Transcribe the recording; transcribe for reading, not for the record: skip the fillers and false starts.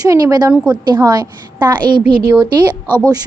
নিবেদন করতে হয়, তা এই ভিডিওতে অবশ্যই।